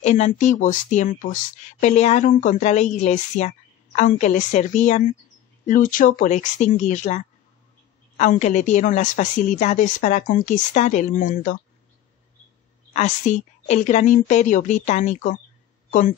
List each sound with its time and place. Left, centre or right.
0.0 s speech: left
12.9 s a woman's voice: left